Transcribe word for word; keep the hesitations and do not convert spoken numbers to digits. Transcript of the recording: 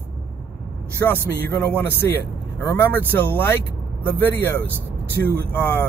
Trust me, you're gonna wanna see it. And remember to like the videos, to uh,